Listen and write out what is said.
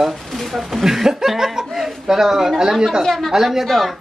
Hindi pa po. Pero alam niyo to. Alam niyo to.